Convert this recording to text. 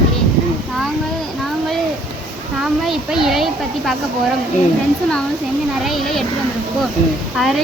நாம இப்போ இலையை பற்றி பார்க்க போகிறோம். என் ஃப்ரெண்ட்ஸும் நாங்களும் சேர்ந்து நிறைய இலை எடுத்துகிட்டு வந்திருக்கோம்.